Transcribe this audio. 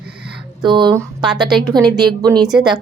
তো পাতাটা একটুখানি দেখবো নিচে। দেখো।